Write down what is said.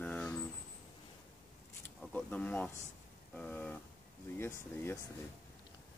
I got the mask, was it yesterday? Yesterday.